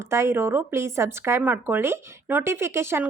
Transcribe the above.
ನೋಡ್ತಾ ಇರೋರು please subscribe ಮಾಡ್ಕೊಳ್ಳಿ. ನೋಟಿಫಿಕೇಷನ್.